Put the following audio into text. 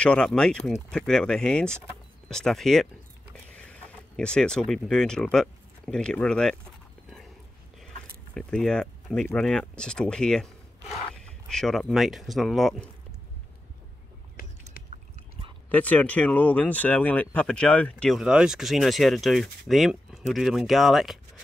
Shot up meat, we can pick that out with our hands. The stuff here. You can see it's all been burnt a little bit. I'm going to get rid of that. Let the meat run out. It's just all here. Shot up meat. There's not a lot. That's our internal organs. We're going to let Papa Joe deal with those because he knows how to do them. He'll do them in garlic.